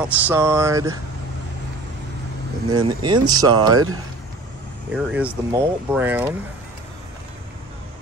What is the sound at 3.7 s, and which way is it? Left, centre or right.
Speech, right.